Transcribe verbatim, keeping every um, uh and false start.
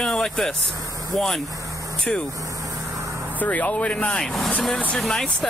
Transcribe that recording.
Like this. One, two, three, all the way to nine. So this is your ninth step.